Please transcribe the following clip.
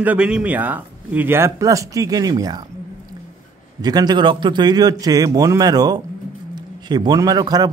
Of anemia is aplastic anemia. যেখান থেকে রক্ত তৈরি হচ্ছে বোন ম্যারো, সেই বোন ম্যারো খারাপ।